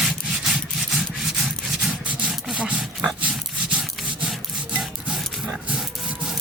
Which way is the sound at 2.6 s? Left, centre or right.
Centre.